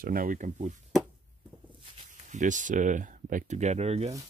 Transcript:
So now we can put this back together again.